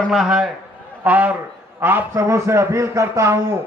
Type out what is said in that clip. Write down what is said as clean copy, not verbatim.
करना है और आप सबों से अपील करता हूं।